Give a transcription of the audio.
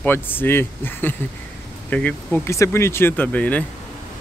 Pode ser. Porque Conquista é bonitinha também, né?